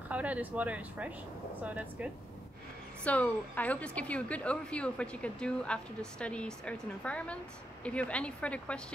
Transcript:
Gouda, this water is fresh, so that's good. So I hope this gives you a good overview of what you could do after the studies Earth and Environment. If you have any further questions,